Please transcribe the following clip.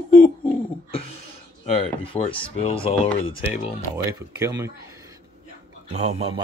All right, before it spills all over the table, my wife would kill me. Oh, my.